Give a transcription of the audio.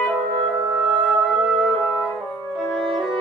(no speech)